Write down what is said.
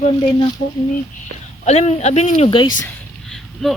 Din ako ni. Alam, abi ninyo guys. No,